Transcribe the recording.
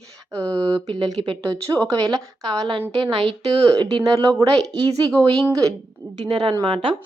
పిల్లలకి పెట్టొచ్చు. ఒకవేళ కావాలంటే నైట్ డిన్నర్లో కూడా easy going dinner అనమాట.